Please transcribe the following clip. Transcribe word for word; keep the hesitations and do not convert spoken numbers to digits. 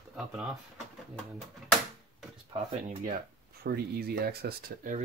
Up and off, and just pop it, and you've got pretty easy access to everything.